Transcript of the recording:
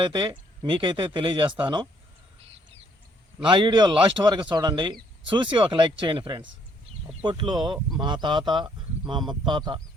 అయితే మీకైతే తెలియజేస్తాను. నా వీడియో లాస్ట్ వరకు చూడండి, చూసి ఒక లైక్ చేయండి ఫ్రెండ్స్. అప్పట్లో మా తాత, మా ముత్తాత.